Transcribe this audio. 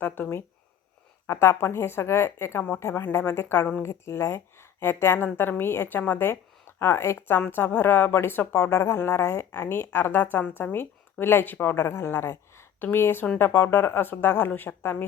तुम्ही. आता आपण हे सगळं एका मोठ्या भांड्यामध्ये काढून घेतलेलं आहे. त्यानंतर मी याच्यामध्ये एक चमचाभर बडीसोप पावडर घालणार आहे आणि अर्धा चमचा मी विलायची पावडर घालणार आहे. तुम्ही सुंठ पावडरसुद्धा घालू शकता. मी.